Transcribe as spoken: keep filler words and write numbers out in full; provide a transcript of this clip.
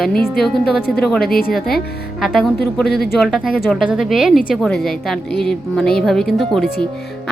নিচ দিয়েও কিন্তু আবার ছিদ্র করে দিয়েছি, যাতে হাতাখুন্তির উপরে যদি জলটা থাকে জলটা যাতে বেয়ে নিচে পড়ে যায়, তার মানে এইভাবে কিন্তু করেছি।